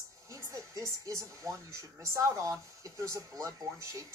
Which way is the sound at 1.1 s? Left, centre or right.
Right.